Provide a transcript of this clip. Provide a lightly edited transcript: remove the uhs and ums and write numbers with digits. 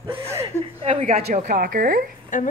And we got Joe Cocker.